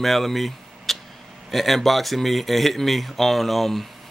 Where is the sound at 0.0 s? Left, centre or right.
Centre.